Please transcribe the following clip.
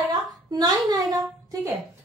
आएगा? 9 आएगा, ठीक है।